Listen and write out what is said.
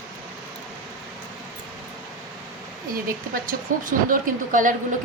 এই যে দেখতে পাচ্ছ, খুব সুন্দর কিন্তু কালারগুলো।